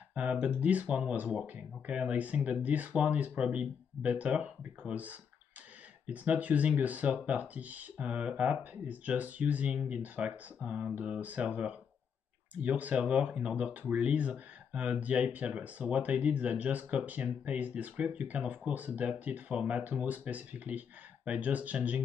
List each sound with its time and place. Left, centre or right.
0.1 s speech: right